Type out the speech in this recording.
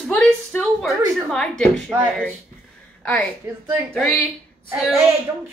But it still works in my dictionary. All right. Here's the thing. 3, 2. Hey, don't.